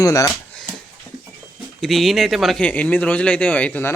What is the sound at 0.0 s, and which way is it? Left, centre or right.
Speech, left.